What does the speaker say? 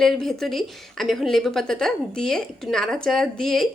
এর ভেতরেই আমি এখন লেবু পাতাটা দিয়ে একটু নাড়াচাড়া দিয়েই।